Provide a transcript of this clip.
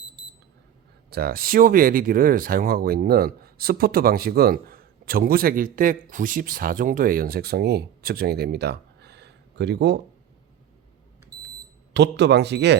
자, COB LED를 사용하고 있는 스포트 방식은 전구색일 때 94 정도의 연색성이 측정이 됩니다. 그리고 도트 방식의